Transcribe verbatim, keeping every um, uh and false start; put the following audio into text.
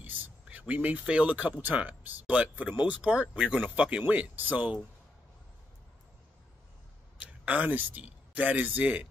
We may fail a couple times, but for the most part, we're gonna fucking win. So, honesty, that is it.